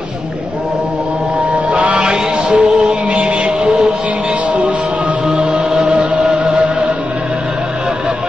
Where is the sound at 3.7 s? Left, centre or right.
Centre.